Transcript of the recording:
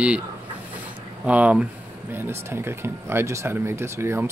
Man, this tank, I can't, I just had to make this video. I'm